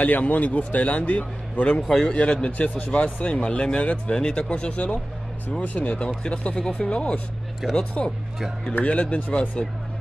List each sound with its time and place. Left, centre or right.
0.0 s a man's voice: left
1.8 s a man's voice: centre
2.1 s a man's voice: left
2.5 s a man's voice: left
3.4 s a man's voice: left
7.6 s speech: centre
8.8 s speech: left